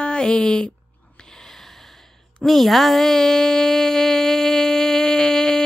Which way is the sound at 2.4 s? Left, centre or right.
Centre.